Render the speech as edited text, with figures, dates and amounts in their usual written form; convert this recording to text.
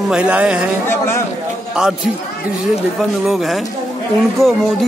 महिलाएं हैं, आर्थिक दृष्टि से विपन्न लोग हैं, उनको मोदी।